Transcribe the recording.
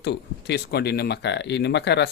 తీసుకోండి నిమ్మకాయ. ఈ నిమ్మకాయ రసం.